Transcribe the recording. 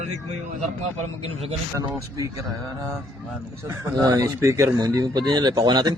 Sarap nga pala mag-inom sa ganito. Anong speaker ay? Ara, Oo, yung speaker mo, hindi mo pa dinala. Pakuha natin.